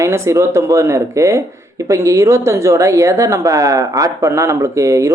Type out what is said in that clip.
Minus 29ன்னு இருக்குது. இப்போ இங்கே 25ஓட எதை நம்ம ஆட் பண்ணால் நம்மளுக்கு?